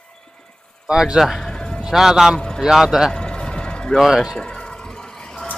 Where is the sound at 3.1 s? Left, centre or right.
Centre.